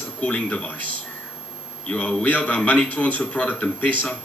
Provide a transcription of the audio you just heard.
A calling device. You are aware of our money transfer product M-Pesa.